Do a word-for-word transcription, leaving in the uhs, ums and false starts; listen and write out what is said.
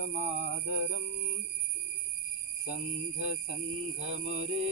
Mataram. Sangh സംഘമൊരേ.